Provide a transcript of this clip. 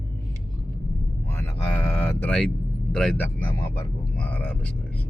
Mga naka-dry dock na mga barko, mga Harabas Nurse.